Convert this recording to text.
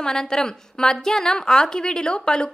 అనంతరం మధ్యాహ్నం ఆకివీడిలో పలు